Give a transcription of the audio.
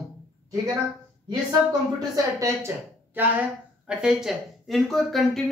ठीक है ना। ये सब कंप्यूटर से अटैच है। क्या है? अटैच है। इनको कंटिन्यू।